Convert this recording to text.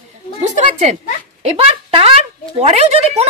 বুঝতে পারছেন? এবার তার পরেও যদি কোনো